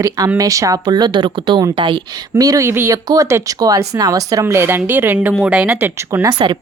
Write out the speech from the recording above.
అమ్మే షాపుల్లో దొరుకుతూ ఉంటాయి. మీరు ఇవి ఎక్కువ తెచ్చుకోవాల్సిన అవసరం లేదండి, 2-3 అయినా తెచ్చుకున్నా సరిపోతుంది.